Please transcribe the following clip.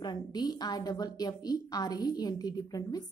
Different, different, different means.